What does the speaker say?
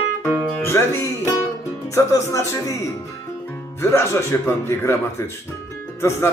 Że wi, co to znaczy wi? Wyraża się pan niegramatycznie. To znaczy.